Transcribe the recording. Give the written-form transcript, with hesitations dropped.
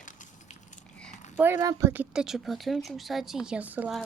Bu arada ben pakette çöpe atıyorum çünkü sadece yazılar.